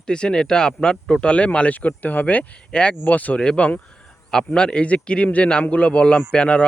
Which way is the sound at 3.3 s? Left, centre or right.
Left.